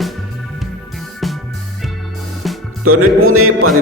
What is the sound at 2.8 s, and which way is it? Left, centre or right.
Speech, right.